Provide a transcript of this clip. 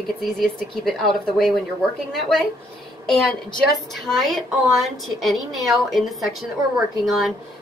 It's easiest to keep it out of the way when you're working that way. And just tie it on to any nail in the section that we're working on.